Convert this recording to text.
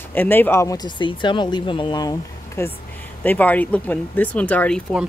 And they've all went to seed, so I'm gonna leave them alone because they've already, look, when this one's already formed.